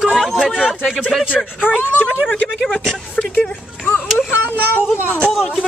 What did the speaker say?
Take a picture, take a picture. Hurry, get my camera, get my camera, get my freaking camera. Hold on, hold on, get my